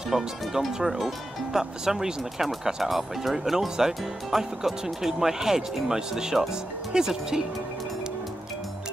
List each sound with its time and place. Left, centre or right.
0.1 s speech: centre